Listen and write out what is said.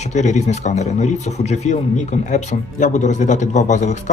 Чотири різні сканери: Noritsu, Fujifilm, Nikon, Epson. Я буду розглядати два базових.